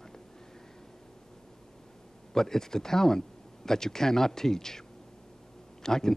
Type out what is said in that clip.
But it's the talent that you cannot teach. I can